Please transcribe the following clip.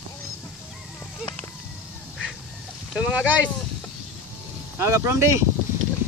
So mga guys, mga ka-Promdi.